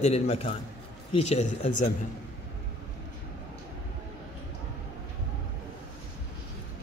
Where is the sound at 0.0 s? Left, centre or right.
Left.